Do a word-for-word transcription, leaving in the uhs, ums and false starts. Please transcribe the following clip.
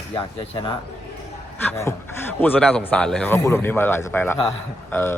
อยากจะชนะใช่ครับ พูดซะน่าสงสารเลยเขาพูดแบบนี้มาหลายสไตล์ละ ครับ เออ